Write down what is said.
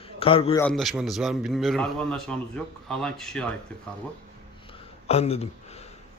Kargoyu anlaşmanız var mı bilmiyorum. Kargo anlaşmamız yok. Alan kişiye aittir kargo. Anladım.